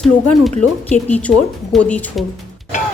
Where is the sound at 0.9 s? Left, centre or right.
Centre.